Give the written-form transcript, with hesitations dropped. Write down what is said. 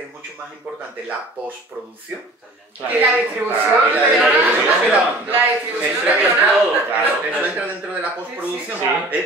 Es mucho más importante la postproducción. Claro. Y la distribución, la distribución. Eso entra dentro de la postproducción. Sí.